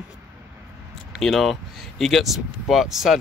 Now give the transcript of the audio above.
You know, he gets, but sadly.